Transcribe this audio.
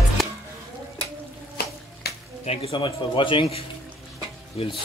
Thank you so much for watching. We'll